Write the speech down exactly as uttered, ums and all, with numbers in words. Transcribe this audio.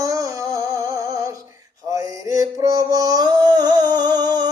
হায় রে প্রবাস।